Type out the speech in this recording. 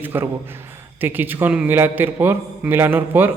করব। তো কিছুক্ষণ মেলানোর পর।